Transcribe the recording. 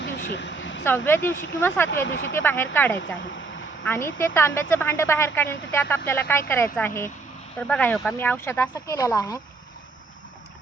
दिवशी, सहाव्या दिवशी किंवा सातव्या दिवशी ते बाहेर काढायचं आहे. आणि ते तांब्याचं भांडं बाहेर काढल्यानंतर त्यात आपल्याला काय करायचं आहे, तर बघा, हो का, मी औषध असं केलेलं आहे.